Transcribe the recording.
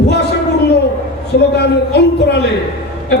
ধোঁয়াশাপূর্ণ স্লোগানের অন্তরালে।